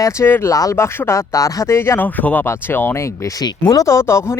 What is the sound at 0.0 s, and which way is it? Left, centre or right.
Speech, left.